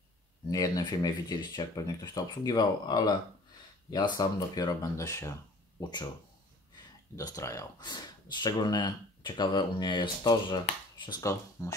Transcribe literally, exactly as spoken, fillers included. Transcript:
W niejednym filmie widzieliście, jak pewnie ktoś to obsługiwał, ale ja sam dopiero będę się uczył i dostrajał. Szczególnie ciekawe u mnie jest to, że wszystko musi